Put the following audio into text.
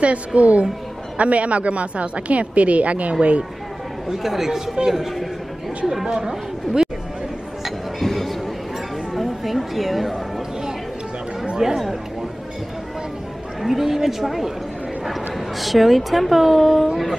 At school. I mean, at my grandma's house. I can't fit it. I can't wait. We got to. Oh, thank you. Yeah. You didn't even try it. Shirley Temple.